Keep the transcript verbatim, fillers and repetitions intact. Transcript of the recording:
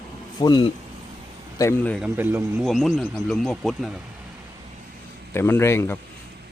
ฝุ่น เต็มเลยครับเป็นลมวัวมุ่นนะครับลมวัวกุดนะครับ แต่มันแรงครับ